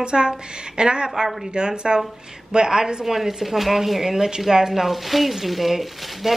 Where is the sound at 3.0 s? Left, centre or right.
Centre.